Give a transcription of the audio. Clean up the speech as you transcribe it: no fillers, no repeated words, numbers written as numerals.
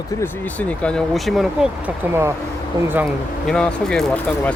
드릴 수 있으니까요. 오시면은 꼭 적토마 영상이나 소개로 왔다고 말씀.